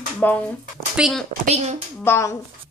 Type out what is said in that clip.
Bong. Bing, bing, bong.